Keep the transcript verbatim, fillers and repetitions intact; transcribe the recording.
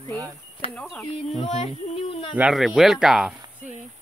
Sí, se enoja. Y no es ni una La revuelca. Sí.